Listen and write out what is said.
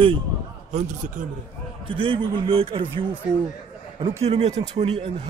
Hey, under the camera. Today we will make a review for a Nokia Lumia 1020 and